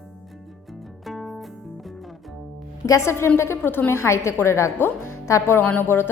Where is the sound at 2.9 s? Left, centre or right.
Centre.